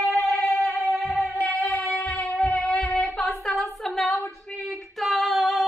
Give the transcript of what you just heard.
Postala sam naučnik, to!